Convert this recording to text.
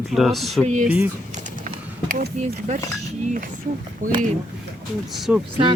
Для Вот еще супів. Вот есть борщи, супы. Тут супи.